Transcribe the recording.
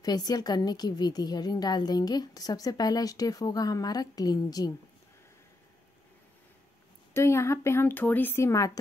Facial करने की विधि heading डाल देंगे। तो सबसे पहला स्टेप होगा हमारा क्लींजिंग। तो यहाँ पे हम थोड़ी सी मात्रा